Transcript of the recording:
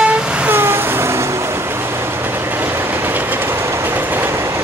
(no speech)